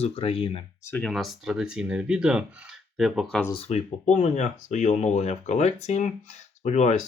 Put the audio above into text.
З України. Сьогодні у нас традиційне відео, де я показую свої поповнення, свої оновлення в колекції. Сподіваюсь,